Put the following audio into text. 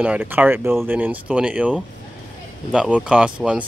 Or the Carrot building in Stonyhill, that will cost 1.